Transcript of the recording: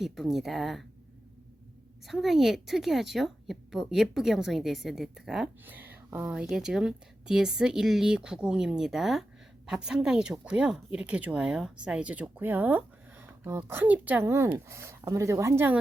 이쁩니다. 상당히 특이하죠? 예쁘게 형성이 되어 있어요, 네트가. 이게 지금 DS1290입니다. 밥 상당히 좋고요. 이렇게 좋아요. 사이즈 좋고요. 큰 입장은 아무래도 한 장은.